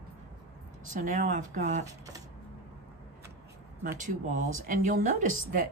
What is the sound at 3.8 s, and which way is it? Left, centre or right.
Speech, right.